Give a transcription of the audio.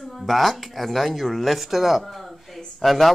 back and then you lift it up. And that